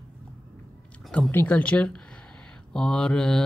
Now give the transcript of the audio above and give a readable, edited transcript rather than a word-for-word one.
Company culture और।